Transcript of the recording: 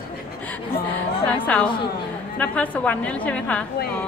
นางสาวนภัสวรรณเนี่ยใช่ไหมคะ